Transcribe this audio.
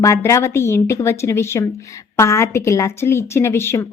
భద్రావతి ఇంటికి వచ్చిన విషయం, 25 లక్షలు ఇచ్చిన విషయం.